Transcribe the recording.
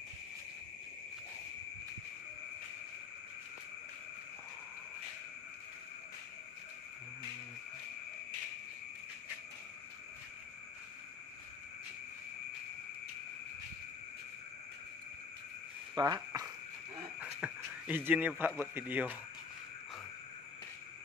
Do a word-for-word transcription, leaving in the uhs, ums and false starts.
Pak, izin ya Pak buat video.